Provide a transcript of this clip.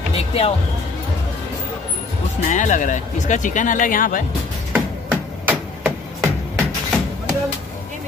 देखते आओ, कुछ नया लग रहा है। इसका चिकन अलग यहाँ पर।